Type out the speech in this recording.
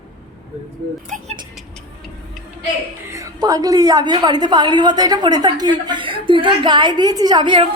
পাগলি, আমিও বাড়িতে পাগলির মতো এটা পরে থাকি, তুই তো গায়ে দিয়েছিস, আমি এরকম।